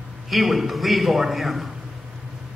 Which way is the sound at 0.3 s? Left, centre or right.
Centre.